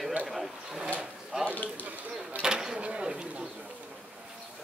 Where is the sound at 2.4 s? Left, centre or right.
Centre.